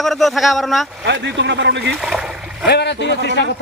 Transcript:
করে তো থাকা পারো না। এই, তোমরা পারো নাকি? এবারে তুই চেষ্টা।